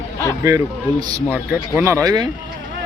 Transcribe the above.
Pebbair bulls market. కొన్నారా ఇవి?